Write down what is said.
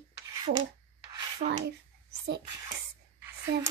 4, 5, 6, 7.